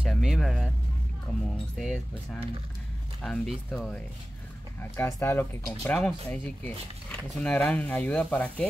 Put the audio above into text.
Chamí, ¿verdad? Como ustedes pues han visto, acá está lo que compramos. Ahí sí que es una gran ayuda para qué.